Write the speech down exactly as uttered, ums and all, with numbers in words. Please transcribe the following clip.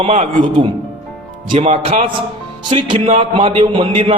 આવ્યું હતું, જેમાં ખાસ શ્રી ખીમનાથ મહાદેવ મંદિરના.